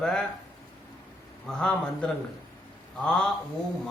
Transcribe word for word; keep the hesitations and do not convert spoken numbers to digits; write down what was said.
மகா மந்திரங்கள் ஆ உ.